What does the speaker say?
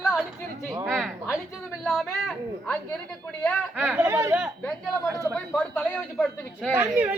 அழிச்சிருச்சு. அழிச்சதும் இல்லாம அங்க இருக்கக்கூடிய வெங்கல மடுவுல போய் தலைய வச்சு படுத்துக்கிச்சு. தண்ணி.